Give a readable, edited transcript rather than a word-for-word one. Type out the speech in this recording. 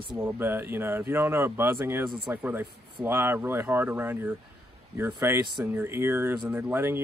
A little bit, you know, if you don't know what buzzing is, it's like where they fly really hard around your face and your ears, and they're letting you